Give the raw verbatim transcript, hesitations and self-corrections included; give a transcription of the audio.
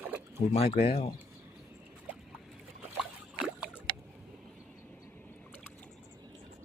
อุ้ยมาอีกแล้ว